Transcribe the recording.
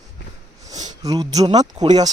রুদ্রনাথ করে আসা।